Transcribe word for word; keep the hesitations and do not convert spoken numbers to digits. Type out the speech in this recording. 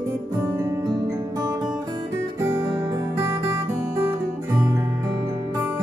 (no speech)